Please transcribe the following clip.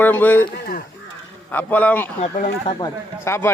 குழம்பு, அப்பளம், சாப்பாடு. சாப்பாடு.